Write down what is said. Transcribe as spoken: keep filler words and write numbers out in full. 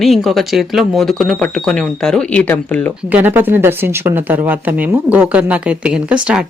ఇంకొక చేతిలో మోదుకును పట్టుకొని ఉంటారు ఈ టెంపుల్లో. గణపతిని దర్శించుకున్న తర్వాత మేము గోకర్ణకైతే కనుక స్టార్ట్.